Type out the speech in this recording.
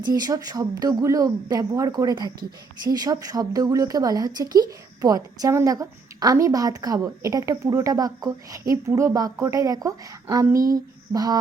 যেসব শব্দগুলো ব্যবহার করে থাকি সেই সব শব্দগুলোকে বলা হচ্ছে কি পদ। যেমন দেখো, আমি ভাত খাবো, এটা একটা পুরোটা বাক্য। এই পুরো বাক্যটাই দেখো, আমি ভাত।